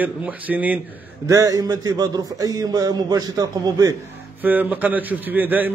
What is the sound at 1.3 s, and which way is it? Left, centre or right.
Speech, right.